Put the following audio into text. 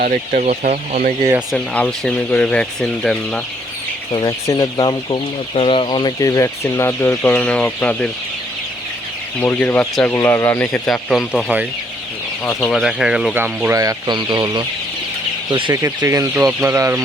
আরেকটা কথা, অনেকেই আছেন আলসেমি করে ভ্যাকসিন দেন না। তো ভ্যাকসিনের দাম কম, আপনারা অনেকেই ভ্যাকসিন না দেওয়ার কারণেও আপনাদের মুরগির বাচ্চাগুলো রানীক্ষেতে আক্রান্ত হয়, অথবা দেখা গেল গামবোরোয় আক্রান্ত হলো। তো সেক্ষেত্রে কিন্তু আপনারা আর